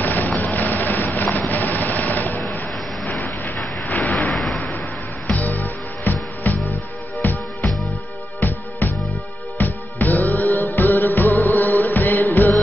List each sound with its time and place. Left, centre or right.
0.0 s vehicle: left
4.3 s a sound: centre
4.6 s basketball bounce: left
5.5 s music: left